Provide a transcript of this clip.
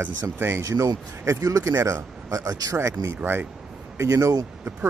Some things, you know, if you're looking at a track meet, right, and you know, the